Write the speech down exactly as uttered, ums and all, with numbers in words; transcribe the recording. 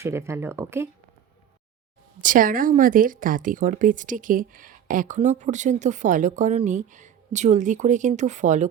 সেরে ফেলো, ওকে? যারা আমাদের তাঁতিঘর পেজটিকে এখনও পর্যন্ত ফলো করনি, জলদি করে কিন্তু ফলো।